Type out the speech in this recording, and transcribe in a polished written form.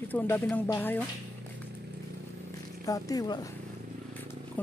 Ito ang dami ng bahay oh. Dati wala.